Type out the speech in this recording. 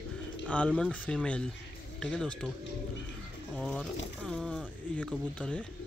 Almond female, ठीक है दोस्तों। और ये कबूतर है।